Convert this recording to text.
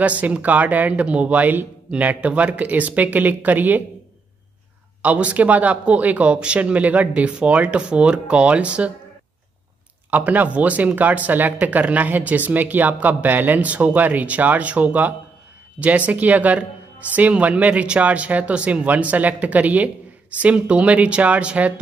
SIM card and mobile network, इस पे click करिए। अब उसके बाद आपको एक ऑप्शन मिलेगा default for calls. अपना वो SIM card select करना है जिसमें कि आपका बैलेंस होगा, रिचार्ज होगा। जैसे कि अगर सिम 1 में रिचार्ज है तो सिम 1 सेलेक्ट करिए, सिम 2 में रिचार्ज है।